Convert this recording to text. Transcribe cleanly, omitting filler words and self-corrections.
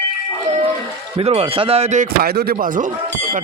મિત્રો, વરસાદ આવે તો એક ફાયદો છે પાછો.